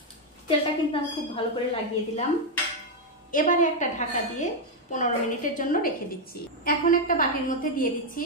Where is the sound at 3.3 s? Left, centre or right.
Left.